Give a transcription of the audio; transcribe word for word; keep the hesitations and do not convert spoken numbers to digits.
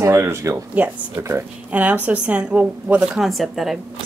Writers Guild. Yes. Okay. And I also sent, well, well, the concept that I